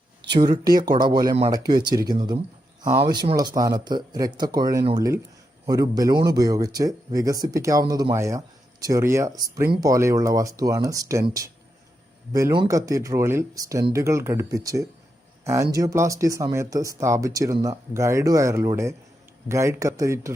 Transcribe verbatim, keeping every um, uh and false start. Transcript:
ചുരുട്ടിയ കുട പോലെ മടക്കിവച്ചിരിക്കുന്നതും ആവശ്യമുള്ള സ്ഥാനത്ത് രക്തക്കുഴലിനുള്ളിൽ ഒരു ബലൂൺ ഉപയോഗിച്ച് വികസിപ്പിക്കാവുന്നതുമായ ചെറിയ സ്പ്രിംഗ് പോലെയുള്ള വസ്തുവാണ് സ്റ്റെന്റ്. ബലൂൺ കത്തീറ്ററുകളിൽ സ്റ്റെന്റുകൾ ഘടിപ്പിച്ച് ആൻജിയോപ്ലാസ്റ്റി സമയത്ത് സ്ഥാപിച്ചിരുന്ന ഗൈഡ് വയറിലൂടെ ഗൈഡ് കത്തീറ്റർ.